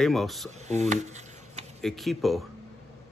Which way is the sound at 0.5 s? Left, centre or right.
Centre.